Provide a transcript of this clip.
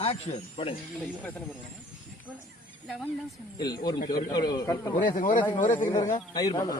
Action. படுங்க. 11 தான் சொன்னீங்க. இல்ல, ஒரு நிமிஷம், ஒரே செகண்ட், ஒரே செகண்ட், ஒரே செகண்ட் இருங்க. இருமா.